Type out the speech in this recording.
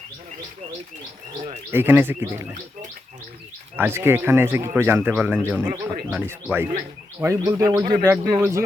এইখানে এসে কি দেখলেন? আজকে এখানে এসে কি করে জানতে পারলেন যে উনি আপনার ওয়াইফ? ওয়াইফ বলতে ওই যে ব্যাগগুলো রয়েছে।